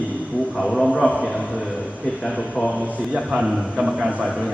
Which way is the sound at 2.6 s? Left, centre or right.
Right.